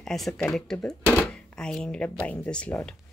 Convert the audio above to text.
As a collectible, I ended up buying this lot.